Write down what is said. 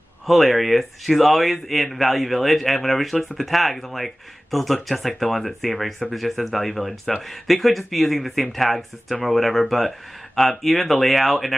Hilarious. She's always in Value Village, and whenever she looks at the tags, I'm like, those look just like the ones at Saver, except it just says Value Village. So they could just be using the same tag system or whatever, but even the layout and